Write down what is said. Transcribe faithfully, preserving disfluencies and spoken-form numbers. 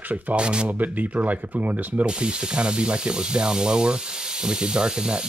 Actually falling a little bit deeper, like if we wanted this middle piece to kind of be like it was down lower, then we could darken that.